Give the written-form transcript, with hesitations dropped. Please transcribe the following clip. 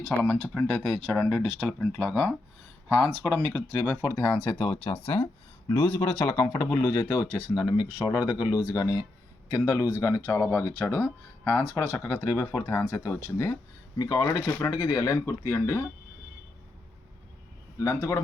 చాలా మంచి ప్రింట్ అయితే ఇచ్చాడండి, డిజిటల్ ప్రింట్ లాగా. హ్యాండ్స్ కూడా మీకు 3/4 హ్యాండ్స్ అయితే వచ్చేస్తాయి. లూజ్ కూడా చాలా కంఫర్టబుల్ లూజ్ అయితే వచ్చేసిందండి. మీకు షోల్డర్ దగ్గర లూజ్ కానీ కింద లూజ్ కానీ చాలా బాగా ఇచ్చాడు. హ్యాండ్స్ కూడా చక్కగా 3/4 హ్యాండ్స్ అయితే వచ్చింది. మీకు ఆల్రెడీ చెప్పినట్టుగా ఇది ఎలైన్ కుర్తీ అండి. లెంత్ కూడా.